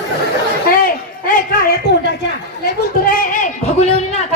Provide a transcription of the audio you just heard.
ए ए काळ्या तोंडाच्या, लय बोलतो रे. ए. भगुलेवली ना.